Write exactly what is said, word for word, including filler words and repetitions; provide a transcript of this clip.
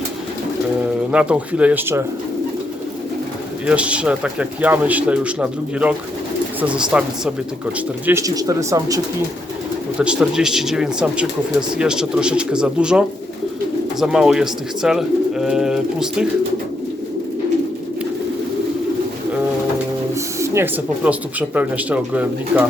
Na tą chwilę jeszcze, jeszcze tak jak ja myślę, już na drugi rok chcę zostawić sobie tylko czterdzieści cztery samczyki, bo te czterdzieści dziewięć samczyków jest jeszcze troszeczkę za dużo. Za mało jest tych cel e, pustych. E, nie chcę po prostu przepełniać tego gołębnika.